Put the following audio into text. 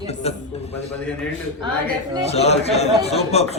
ఇంకొక 10-15 ఏళ్ళు ఇలాగే. చాలు చాలు, సూపర్.